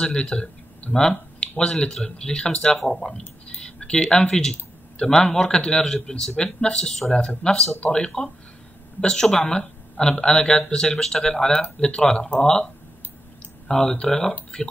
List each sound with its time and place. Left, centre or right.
0.0 s speech: centre
0.9 s a sound: centre
1.6 s speech: centre
13.7 s speech: centre